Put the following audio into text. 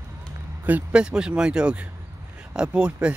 Because Beth was my dog. I bought Beth.